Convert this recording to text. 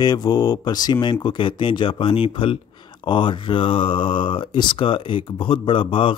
वो परसीमैन को कहते हैं, जापानी फल, और इसका एक बहुत बड़ा बाग।